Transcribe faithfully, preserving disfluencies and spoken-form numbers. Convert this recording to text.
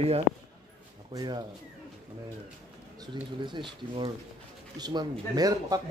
এয়া আকৌ এয়া মানে শ্বুটিং চলি আছে, শ্বুটিঙৰ কিছুমান মেৰ পাক।